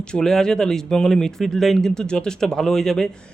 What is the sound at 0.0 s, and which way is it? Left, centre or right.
Speech, centre.